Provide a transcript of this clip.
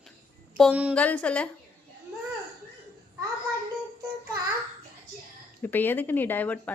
பொங்கல் சொல்லு. இப்போ எதுக்கு நீ டைவர்ட்?